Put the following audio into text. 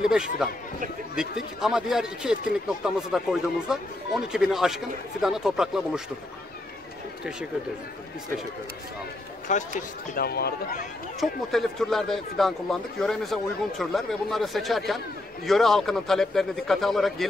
55 fidan diktik ama diğer iki etkinlik noktamızı da koyduğumuzda 12 bini aşkın fidanı toprakla buluşturduk. Çok teşekkür ederim. Biz teşekkür ederiz. Sağ olun. Kaç çeşit fidan vardı? Çok muhtelif türlerde fidan kullandık. Yöremize uygun türler ve bunları seçerken yöre halkının taleplerini dikkate alarak.